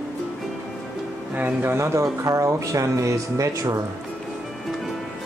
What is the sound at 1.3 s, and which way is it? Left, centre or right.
Speech, right.